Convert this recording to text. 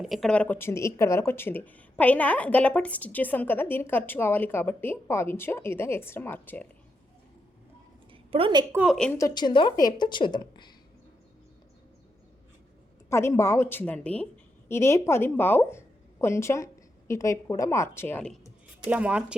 ఎక్కడి వరకు వచ్చింది? ఇక్కడ వరకు వచ్చింది. పైన గల్లపట్టి స్టిచ్ చేసాం కదా, దీనికి ఖర్చు కావాలి కాబట్టి పావించు ఈ విధంగా ఎక్స్ట్రా మార్క్ చేయాలి. ఇప్పుడు నెక్ ఎంత వచ్చిందో టేప్తో చూద్దాం. 10 బావు వచ్చిందండి. ఇదే 10 బావు కొంచెం ఇటువైపు కూడా మార్క్ చేయాలి. ఇలా మార్క్.